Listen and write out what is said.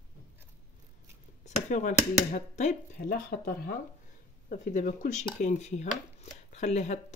صافي وغنخليها طيب على خاطرها. صافي دابا كلشي كاين فيها، نخليها.